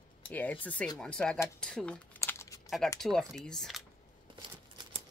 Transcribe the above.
Yeah, it's the same one. So I got two of these.